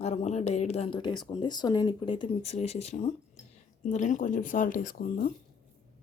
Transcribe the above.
నార్మల్గా డైరెక్ట్ దాంతో వేసుకోండి. సో నేను ఇప్పుడైతే మిక్స్ వేసేసాను. ఇందులోనే కొంచెం సాల్ట్ వేసుకుందాం.